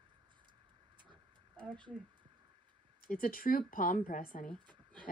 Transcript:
Actually, It's a true palm press, honey.